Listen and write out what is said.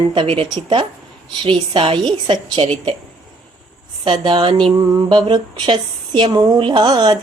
ವಿರಚಿತ ಶ್ರೀ ಸಾಯಿ ಸಚ್ಚರಿತೆ. ಸದಾ ನಿಂಬವೃಕ್ಷಸ್ಯ.